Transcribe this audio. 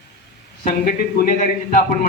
संघटित गुन्हेगारी जिथं आपण.